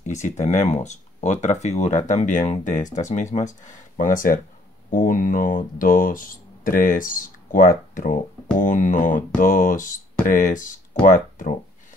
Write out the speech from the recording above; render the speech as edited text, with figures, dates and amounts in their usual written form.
Y si tenemos otra figura también de estas mismas, van a ser 1, 2, 3, 4, 1, 2, 3, 4.